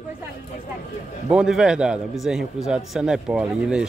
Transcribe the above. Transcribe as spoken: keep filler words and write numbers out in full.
Bom de verdade, o bezerrinho cruzado de Senepol ali em.